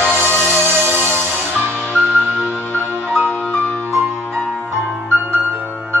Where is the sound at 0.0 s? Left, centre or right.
Right.